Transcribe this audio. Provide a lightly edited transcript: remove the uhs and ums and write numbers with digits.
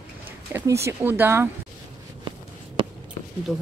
Jak mi się uda.